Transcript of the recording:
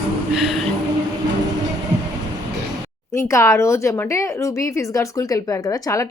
ఇంకా ఆ రోజు ఏమంటే రూబీ, ఫిజ్గార్ స్కూల్కెళ్ళిపోయారు కదా! చాలా.